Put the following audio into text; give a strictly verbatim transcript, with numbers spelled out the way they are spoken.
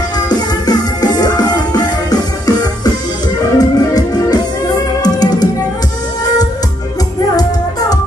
ให้เธอต้อง